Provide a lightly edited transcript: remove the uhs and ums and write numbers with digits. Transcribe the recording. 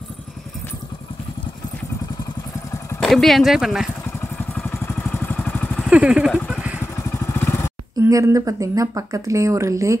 எப்படி என்ஜாய் பண்ண? இங்கேருந்து பார்த்திங்கன்னா பக்கத்துலேயே ஒரு லேக்.